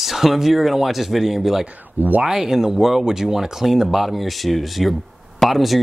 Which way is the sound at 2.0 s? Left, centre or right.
Right.